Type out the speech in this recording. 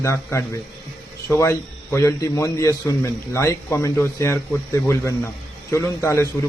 দাগ কাটবে। সবাই গজলটি মন দিয়ে শুনবেন, লাইক, কমেন্ট ও শেয়ার করতে ভুলবেন না। চলুন তাহলে শুরু।